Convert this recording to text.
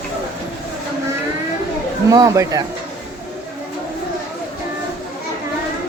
મ બટા.